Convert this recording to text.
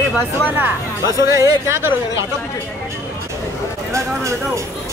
बस वाला बस हो गया। ये क्या करोगे? हटो पीछे।